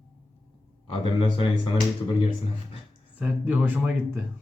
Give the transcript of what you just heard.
Adem'den sonra insanlar YouTuber görsün. Sertliği hoşuma gitti.